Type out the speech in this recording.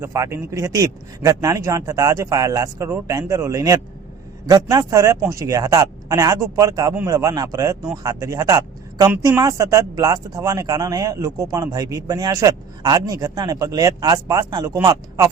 ફાટી નીકળી હતી. ઘટનાની જાણ થતાં જ ફાયર લાશ્કરો ટેન્ડરો લઈને ઘટના સ્થળે પહોંચી ગયા હતા અને આગ ઉપર કાબુ મેળવવાના પ્રયત્નો હાથ ધર્યા હતા. કંપનીમાં સતત બ્લાસ્ટ થવાને કારણે લોકો પણ ભયભીત બન્યા છે. આગની ઘટનાને પગલે આસપાસના લોકોમાં.